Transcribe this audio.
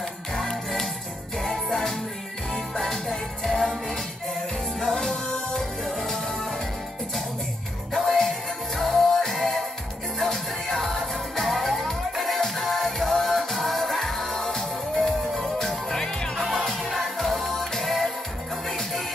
Doctors to get some relief, but they tell me there is no cure. They tell me no way to control it. It's totally automatic whenever you're around. I'm walking blindfolded, completely.